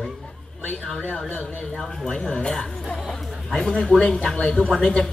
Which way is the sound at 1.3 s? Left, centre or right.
Left.